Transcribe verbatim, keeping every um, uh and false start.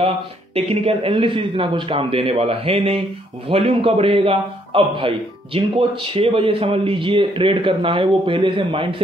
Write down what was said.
Technical analysis इतना कुछ काम देने वाला है नहीं। वॉल्यूम कब रहेगा? अब भाई जिनको छह बजे समझ लीजिए ट्रेड करना है वो पहले से माइंड से।